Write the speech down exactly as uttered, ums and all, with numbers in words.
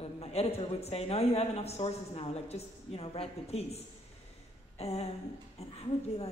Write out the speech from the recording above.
My editor would say, no, you have enough sources now, like just, you know, write the piece. Um, and I would be like,